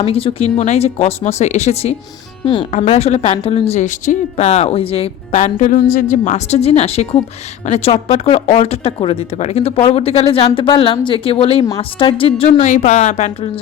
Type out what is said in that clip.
আমি কিছু কিনবো না, এই যে কসমসে এসেছি। আমরা আসলে প্যান্টালুন্সে এসেছি, বা ওই যে প্যান্টালুন্সের যে মাস্টারজি না, সে খুব মানে চটপট করে অল্টারটা করে দিতে পারে, কিন্তু পরবর্তীকালে জানতে পারলাম যে কেবল এই মাস্টারজির জন্য এই প্যান্টালুন্সে।